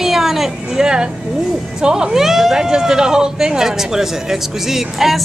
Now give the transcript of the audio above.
Me on it. Yeah. Ooh. Talk. Yeah. I just did a whole thing on it. What is it? Exquisique.